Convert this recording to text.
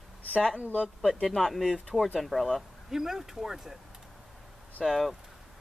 Sat and looked but did not move towards umbrella. He moved towards it. So.